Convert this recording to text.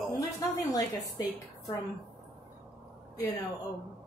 Well, there's nothing like a steak from, you know, a